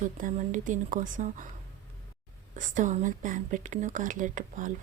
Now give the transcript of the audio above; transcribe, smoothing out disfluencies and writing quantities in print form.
చూద్దామండి. దీనికోసం స్టవ్ మీద ప్యాన్ పెట్టుకుని ఒక అర లీటర్ పాలు.